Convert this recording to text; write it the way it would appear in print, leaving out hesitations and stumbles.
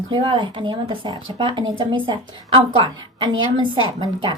เขาเรียกว่าอะไร อันนี้มันจะแสบใช่ปะอันนี้จะไม่แสบ เอาก่อน อันนี้มันแสบมันกัด